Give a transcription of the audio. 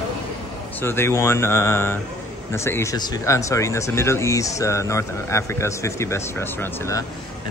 So they won nasa Asia's, I'm sorry, nasa Middle East, North Africa's 50 best restaurants sila. And